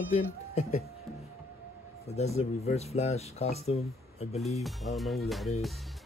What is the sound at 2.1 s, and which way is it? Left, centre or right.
Speech, left.